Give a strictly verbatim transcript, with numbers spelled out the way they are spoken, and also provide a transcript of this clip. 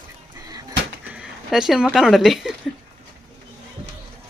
ಹರ್ಷಿನ ಮಕ ನೋಡಲ್ಲಿ.